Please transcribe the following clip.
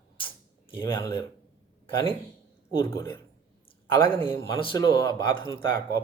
ఏమీ అనలేరు, కానీ ఊరుకోలేరు. అలాగని మనసులో ఆ బాధ అంతా, ఆ కోపం.